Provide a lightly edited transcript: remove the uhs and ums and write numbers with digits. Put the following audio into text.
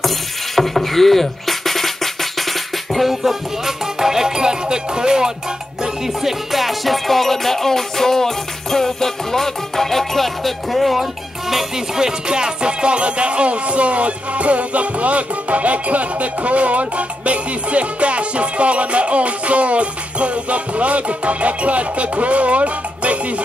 Yeah. Pull the plug and cut the cord. Make these sick fascists fall on their own swords. Pull the plug and cut the cord. Make these rich bastards fall on their own swords. Pull the plug and cut the cord. Make these sick fascists fall on their own swords. Pull the plug and cut the cord. Make these